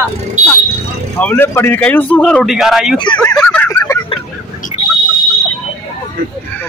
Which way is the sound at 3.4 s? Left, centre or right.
Centre.